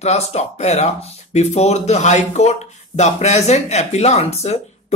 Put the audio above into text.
Trust of Para before the High Court. The present appellants.